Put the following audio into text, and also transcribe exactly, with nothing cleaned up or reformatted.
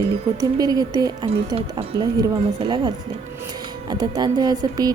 कोथिंबीर घेते आणि त्यात आपला हिरवा मसाला घातले. आता तांदळाचं पीठ.